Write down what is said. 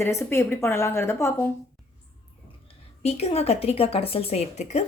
Recipe எப்படி பண்ணலாங்கிறத பார்ப்போம். பீக்கங்காய் கத்திரிக்காய் கடைசல் செய்கிறதுக்கு.